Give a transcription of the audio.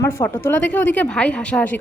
আমার ফটো তোলা দেখে ওদিকে ভাই হাসাহাসি।